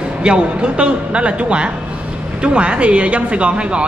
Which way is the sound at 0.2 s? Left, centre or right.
Centre.